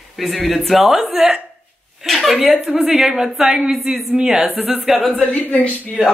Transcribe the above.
Wir sind wieder zu Hause. Und jetzt muss ich euch mal zeigen, wie süß Mia ist. Das ist gerade unser Lieblingsspiel.